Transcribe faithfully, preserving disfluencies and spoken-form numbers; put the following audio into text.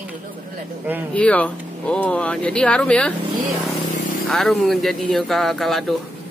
Dulu baru lado. Hmm. Iya. Oh, jadi harum ya? Iya. Harum jadinya ke kalado.